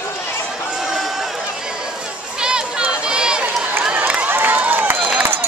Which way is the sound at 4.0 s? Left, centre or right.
Right.